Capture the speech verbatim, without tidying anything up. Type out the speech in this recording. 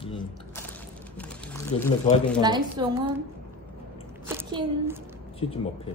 음. 요즘에 좋아진 거는 나이송은 치킨. 치즈 머핀.